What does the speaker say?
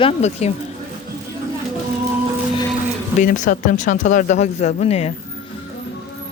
Ben bakayım. Benim sattığım çantalar daha güzel. Bu ne ya?